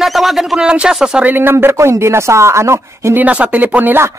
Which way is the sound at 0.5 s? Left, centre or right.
Centre.